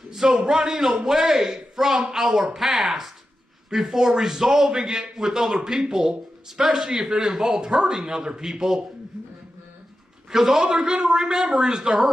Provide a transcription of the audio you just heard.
So running away from our past before resolving it with other people, especially if it involved hurting other people, because all they're going to remember is the hurt.